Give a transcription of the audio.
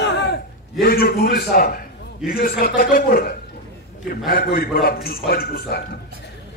ये जो टूरिस्ट साहब है, ये जो इसका तकब्बुर है कि मैं कोई बड़ा ख्वाजा गुस्ताख।